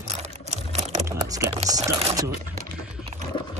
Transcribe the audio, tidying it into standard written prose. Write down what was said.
Let's get stuck to it.